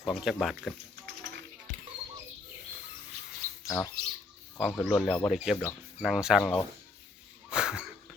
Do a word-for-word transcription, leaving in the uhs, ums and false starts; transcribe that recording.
ของจักบาทกัน เอา ของขึ้นรถแล้วบ่ได้เก็บดอก นั่งสั่งเอา